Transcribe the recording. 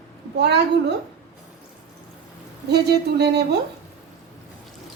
বড়াগুলো ভেজে তুলে নেব।